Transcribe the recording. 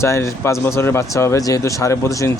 4-5 বছরের বাচ্চা হবে, যেহেতু 25.5 ইঞ্চি।